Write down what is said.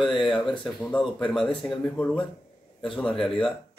De haberse fundado permanece en el mismo lugar. Es una realidad.